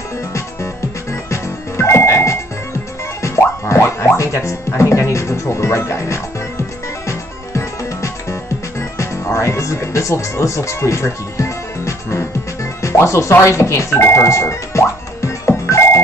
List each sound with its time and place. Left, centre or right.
1.3 s music: left
4.2 s speech: left
7.1 s music: left
12.8 s speech: left
14.1 s music: left